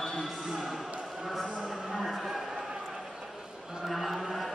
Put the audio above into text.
Wrestling in March. But now.